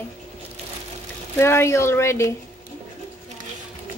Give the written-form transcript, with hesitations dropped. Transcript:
Where are you already?